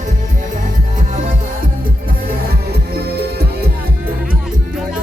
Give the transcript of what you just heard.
แอบรักตาหวาน